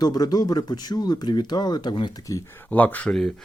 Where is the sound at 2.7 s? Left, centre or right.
Left.